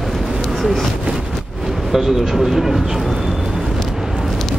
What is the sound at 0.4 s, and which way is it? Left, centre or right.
Vehicle, centre.